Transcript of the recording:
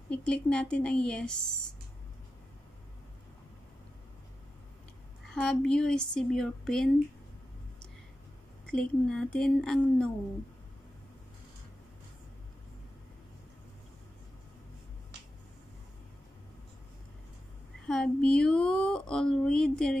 I-click natin ang yes. Have you received your PIN? Click natin ang no. Have you already